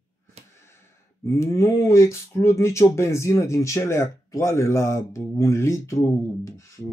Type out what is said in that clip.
Nu exclud nicio benzină din cele actuale la un litru.